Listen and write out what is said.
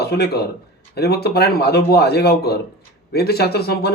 असोलेकर, हरिभक्तपरायण माधवबुवा आजेगावकर, वेदशास्त्र संपन्न.